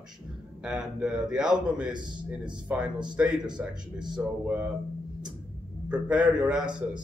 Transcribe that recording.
And the album is in its final stages actually, so prepare your asses.